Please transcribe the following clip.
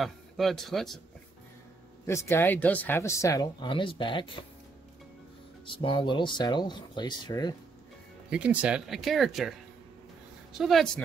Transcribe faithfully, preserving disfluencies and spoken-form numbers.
But let's... This guy does have a saddle on his back. Small little saddle place where you can set a character. So that's nice.